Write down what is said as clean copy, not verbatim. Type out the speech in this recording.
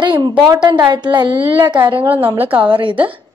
Important ആയിട്ടുള്ള എല്ലാ കാര്യങ്ങളും നമ്മൾ കവർ ചെയ്ത്.